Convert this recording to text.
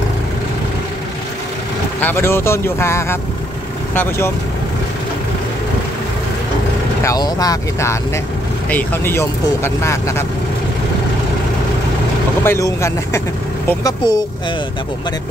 มาดูต้นยูคาครับ ท่านผู้ชม แถวภาคอีสานเนี่ยที่เขานิยมปลูกกันมากนะครับ ผมก็ไม่รู้กันนะ ผมก็ปลูกแต่ผมไม่ได้